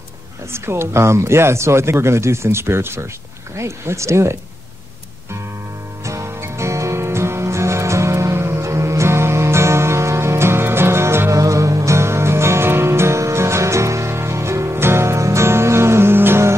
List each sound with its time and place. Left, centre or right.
0.5 s speech: right
6.0 s music: right